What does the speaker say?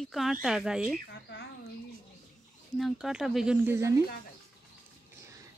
কাঁটা গায়ে না, কাঁটা বেগুন কে জানে।